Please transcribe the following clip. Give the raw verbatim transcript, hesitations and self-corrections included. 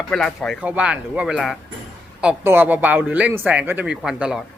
เวลาถอยเข้าบ้านหรือว่าเวลา ออกตัวเบาๆหรือเร่งแซงก็จะมีควันตลอด